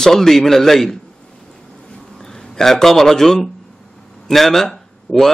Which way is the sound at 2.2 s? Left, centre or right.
Centre.